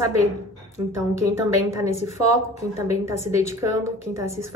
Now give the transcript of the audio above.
Saber. Então, quem também tá nesse foco, quem também tá se dedicando, quem tá se esforçando.